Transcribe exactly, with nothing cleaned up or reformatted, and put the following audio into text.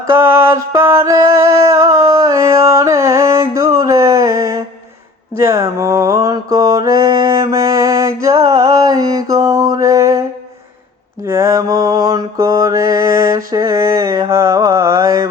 আকাশ পারে ওই অনেক দূরে, যেমন করে মেঘ যায় গৌরে, যেমন করে সে হাওয়ায়।